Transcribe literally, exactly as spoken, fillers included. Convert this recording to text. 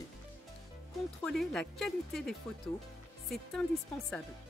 Contrôler la qualité des photos, c'est indispensable.